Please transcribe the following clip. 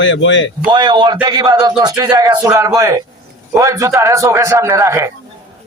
বয়ে। অর্ধেক ইবাদত নষ্ট হয়ে যায় চুরার বয়ে। ওই জুতারে চোখের সামনে রাখে।